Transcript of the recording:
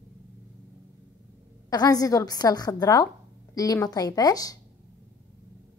غنزيدو البصله الخضراء اللي ما طيباش.